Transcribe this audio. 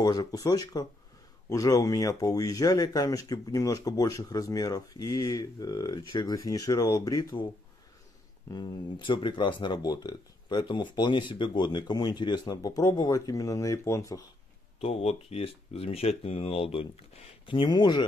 Же кусочка. Уже у меня поуезжали камешки немножко больших размеров. И человек зафинишировал бритву. Все прекрасно работает. Поэтому вполне себе годный. Кому интересно попробовать именно на японцах, то вот есть замечательный наладонник. К нему же.